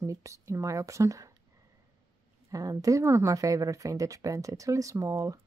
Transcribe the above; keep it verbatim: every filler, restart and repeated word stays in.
Nibs in my option. And this is one of my favorite vintage pens. It's really small.